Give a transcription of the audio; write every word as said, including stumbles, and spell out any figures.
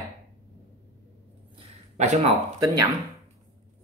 Bài số một, tính nhẩm.